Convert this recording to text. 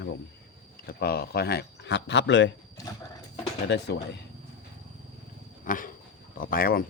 ครับผม แล้วก็ค่อยให้หักพับเลย จะได้สวย อ่ะ ต่อไปครับผม